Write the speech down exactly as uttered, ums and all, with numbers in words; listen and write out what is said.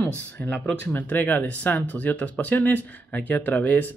En la próxima entrega de Santos y otras pasiones, aquí a través.